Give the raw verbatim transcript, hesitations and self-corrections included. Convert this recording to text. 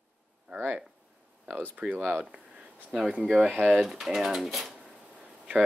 Alright, that was pretty loud. So now we can go ahead and try.